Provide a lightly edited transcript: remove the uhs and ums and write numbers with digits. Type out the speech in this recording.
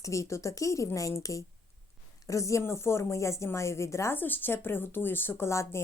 Квіту такий рівненький. Роз'ємну форму я знімаю відразу, ще приготую шоколадний.